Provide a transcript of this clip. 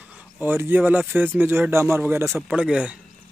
और ये वाला फेज़ में जो है डामर वगैरह सब पड़ गया है।